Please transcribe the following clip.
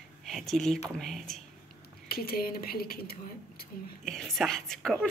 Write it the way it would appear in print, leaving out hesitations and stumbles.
هادي ليكم هادي. كليتها أنا بحال اللي كليتوها نتوما. بصحتكم.